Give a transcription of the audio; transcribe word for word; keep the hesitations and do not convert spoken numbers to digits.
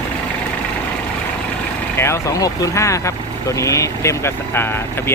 L สองหกศูนย์ห้าครับ ตัวนี้เล่มกับอ่าทะเบียน